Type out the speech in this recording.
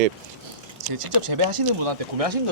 직접 재배하시는 분한테 구매하신.